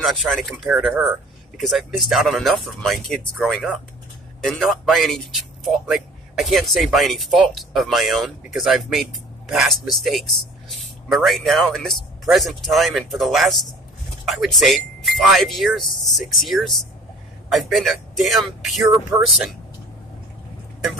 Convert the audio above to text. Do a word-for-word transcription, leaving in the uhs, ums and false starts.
Not trying to compare to her, because I've missed out on enough of my kids growing up. And not by any fault, like, I can't say by any fault of my own, because I've made past mistakes. But right now, in this present time, and for the last, I would say, five years, six years, I've been a damn pure person. And